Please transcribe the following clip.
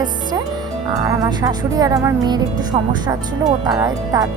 এসছে। আর আমার শাশুড়ি আর আমার মেয়ের একটু সমস্যা ছিল, ও তার।